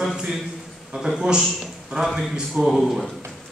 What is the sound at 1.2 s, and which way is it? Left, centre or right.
A man's voice, centre.